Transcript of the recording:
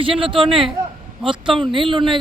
మిషన్లతోనే మొత్తం నీళ్లు ఉన్నాయి.